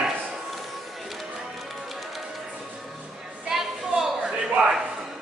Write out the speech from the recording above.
Step forward. Stay wide.